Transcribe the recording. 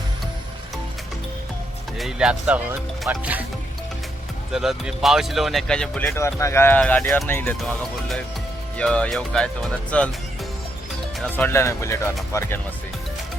येईल आत्ता होत वाटलं. चलो, मी पावशी लावून एकाच्या बुलेटवर ना गाडीवर नाही इले. तो माका बोललोय येऊ काय, तो म्हणत चल. त्यांना सोडलं नाही बुलेटवर ना पारक्यान मस्ती.